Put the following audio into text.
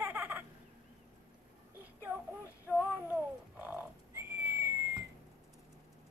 Estou com sono.